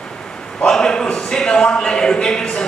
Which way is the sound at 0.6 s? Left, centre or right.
Centre.